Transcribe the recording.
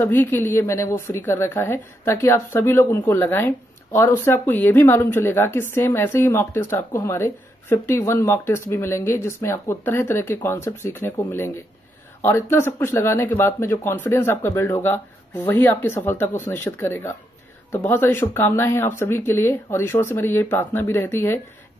सभी के लिए मैंने वो फ्री कर रखा है ताकि आप सभी लोग उनको लगाएं और उससे आपको ये भी मालूम चलेगा कि सेम ऐसे ही मॉक टेस्ट आपको हमारे 51 मॉक टेस्ट भी मिलेंगे जिसमें आपको तरह तरह के कॉन्सेप्ट सीखने को मिलेंगे। और इतना सब कुछ लगाने के बाद में जो कॉन्फिडेंस आपका बिल्ड होगा वही आपकी सफलता को सुनिश्चित करेगा। तो बहुत सारी शुभकामनाएं हैं आप सभी के लिए और ईश्वर से मेरी ये प्रार्थना भी रहती है।